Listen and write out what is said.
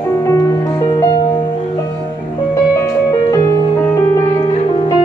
(no speech)